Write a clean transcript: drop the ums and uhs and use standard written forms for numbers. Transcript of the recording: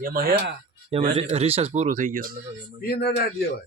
એમાં રિસર્ચ પૂરું થઈ ગયું. પિન અડાડી દેવાય.